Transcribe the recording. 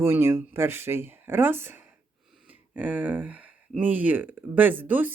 Бегонію перший раз. Мій без досвіду.